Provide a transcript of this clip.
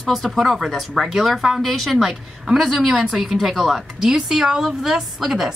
Supposed to put over this? Regular foundation? Like, I'm gonna zoom you in so you can take a look. Do you see all of this? Look at this.